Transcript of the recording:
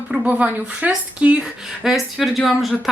Próbowaniu wszystkich stwierdziłam, że ta